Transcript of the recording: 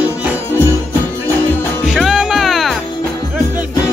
Chama!